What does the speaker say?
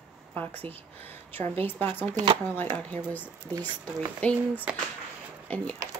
Boxycharm base box. Only thing I probably liked out here was these three things. And yeah.